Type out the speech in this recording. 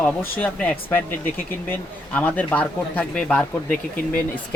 অবশ্যই আপনি expire date দেখে কিনবেন, আমাদের বারকোড থাকবে, বারকোড দেখে কিনবেন।